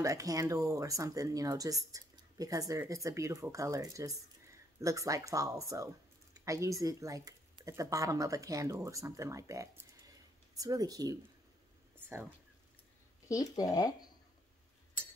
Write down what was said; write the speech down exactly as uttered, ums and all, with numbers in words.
A candle or something, you know, just because it's a beautiful color. It just looks like fall. So I use it like at the bottom of a candle or something like that. It's really cute. So keep that.